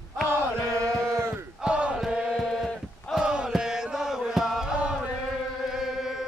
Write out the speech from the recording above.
あれあれあれ名古屋あれ。